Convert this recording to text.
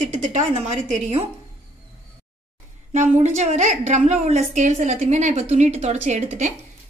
திட்டு திட்டாக இந்த மாதிரி தெரியும். நான் முடிஞ்ச வரை ட்ரம்மில் உள்ள ஸ்கேல்ஸ் எல்லாத்தையுமே நான் இப்போ துணிட்டு தொடச்சி எடுத்துட்டேன்.